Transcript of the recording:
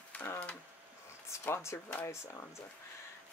Sponsored by so-and-so.